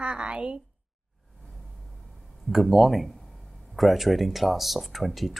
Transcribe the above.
Hi. Good morning, graduating class of 2020.